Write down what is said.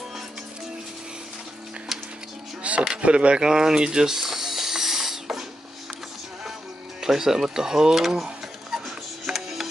So to put it back on, you just place it with the hole.